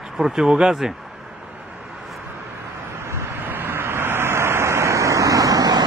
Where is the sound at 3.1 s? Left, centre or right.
Right.